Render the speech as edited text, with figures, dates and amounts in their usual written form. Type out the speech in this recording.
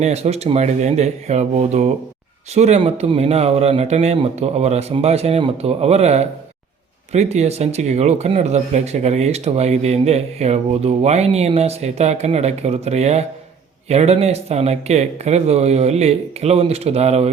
ಸೃಷ್ಟಿ ಮಾಡಿದೆ ಎಂದೇ ಹೇಳಬಹುದು. ಸೂರ್ಯ ಮತ್ತು ಮೀನಾ ಅವರ ನಟನೆ ಮತ್ತು ಅವರ ಸಂಭಾಷಣೆ ಮತ್ತು ಅವರ ಪ್ರೀತಿಯ ಸಂಚಿಕೆಗಳು ಕನ್ನಡದ ಪ್ರೇಕ್ಷಕರಿಗೆ ಇಷ್ಟವಾಗಿದೆ ಎಂದೇ ಹೇಳಬಹುದು. ವಾಹಿನಿಯನ್ನು ಸಹಿತ ಕನ್ನಡ ಕಿರುತೆರೆಯ ಎರಡನೇ ಸ್ಥಾನಕ್ಕೆ ಕರೆದೊಯ್ಯುವಲ್ಲಿ ಕೆಲವೊಂದಿಷ್ಟು ಧಾರಾವಾಹಿ.